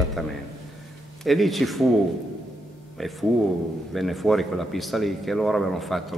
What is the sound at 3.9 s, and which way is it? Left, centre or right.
Speech, centre.